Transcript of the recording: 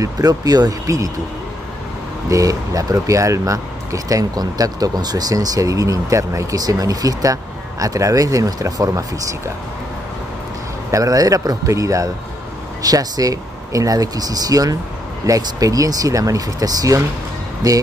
Propio espíritu, de la propia alma que está en contacto con su esencia divina interna y que se manifiesta a través de nuestra forma física. La verdadera prosperidad yace en la adquisición, la experiencia y la manifestación de